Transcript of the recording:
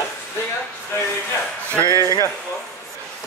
Springen. Springen. Springen.